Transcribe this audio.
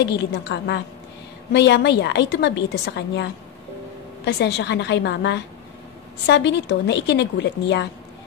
Gilid ng kama. Maya-maya ay tumabi ito sa kanya. "Pasensya ka na kay Mama," sabi nito na ikinagulat niya.